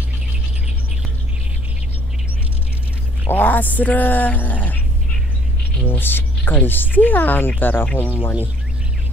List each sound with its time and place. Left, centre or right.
3.3 s speech: left
5.9 s speech: left